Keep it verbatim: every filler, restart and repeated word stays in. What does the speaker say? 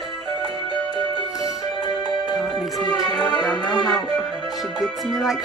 Oh, it makes me tear up. Y'all know how oh, she gets me like